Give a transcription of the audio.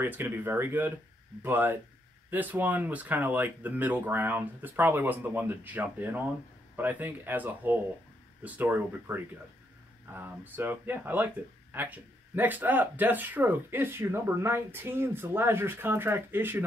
It's going to be very good, but this one was kind of like the middle ground. This probably wasn't the one to jump in on, but I think as a whole, the story will be pretty good. So, yeah, I liked it. Action. Next up, Deathstroke, issue number 19, The Lazarus Contract, issue